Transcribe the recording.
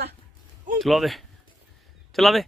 चला दे, चला दे।